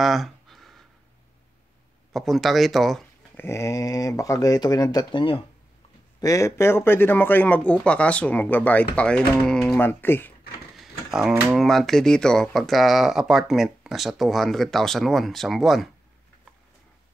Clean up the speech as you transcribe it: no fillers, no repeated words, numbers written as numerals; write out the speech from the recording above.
Papunta rito, eh baka ganito rin ang datnan nyo. Pero pwede naman kayong mag-upa, kaso magbabayad pa kayo ng monthly. Ang monthly dito, pagka apartment, nasa 200,000 won isang buwan.